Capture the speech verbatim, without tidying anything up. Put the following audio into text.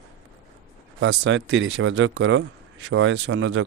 পাঁচ ছয় তিরিশ। এবার যোগ করো, ছয় শূন্য যোগ।